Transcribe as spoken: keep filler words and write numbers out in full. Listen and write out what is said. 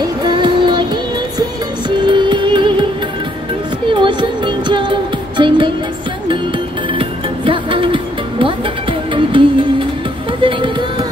伴我一路前行，你是我生命中最美的相遇。早安，我的 baby。多谢你们。